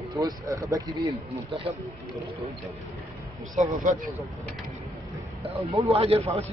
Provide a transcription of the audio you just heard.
باك يمين المنتخب. مصطفى فتحي. المهم واحد يرفع بس.